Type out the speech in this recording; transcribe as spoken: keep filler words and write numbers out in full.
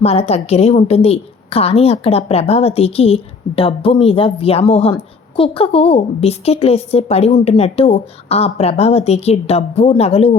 మన దగ్గరే ఉంటుంది. కానీ అక్కడ ప్రభావతికి డబ్బు మీద వ్యామోహం. కుక్కకు బిస్కెట్లేస్తే పడి ఉంటున్నట్టు ఆ ప్రభావతికి డబ్బు నగలు.